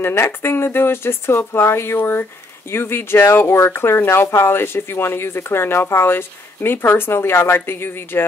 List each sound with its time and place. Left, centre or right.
0.0 s speech: left